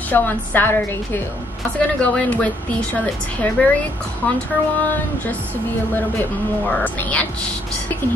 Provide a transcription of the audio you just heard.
Show on Saturday too. I'm also gonna go in with the Charlotte Tilbury contour one just to be a little bit more snatched. You can